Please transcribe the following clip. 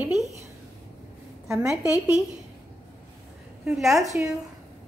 Baby? That's my baby. Who loves you?